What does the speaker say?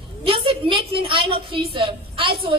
Wir sind mitten in einer Krise. Also